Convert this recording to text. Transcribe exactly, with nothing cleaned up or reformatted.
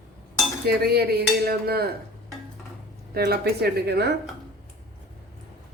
ചെറിയ രീതിയിലൊന്ന് തിളപ്പിച്ചെടുക്കണം.